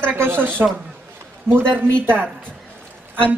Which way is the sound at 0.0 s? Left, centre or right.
Right.